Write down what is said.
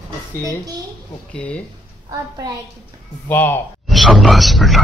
Okay. Okay. और पढ़ाई की। वाह, शाबाश बेटा।